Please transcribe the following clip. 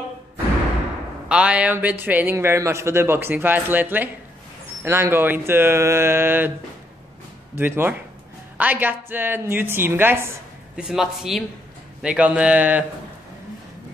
I have been training very much for the boxing fight lately, and I'm going to do it more. I got a new team, guys. This is my team. They're gonna.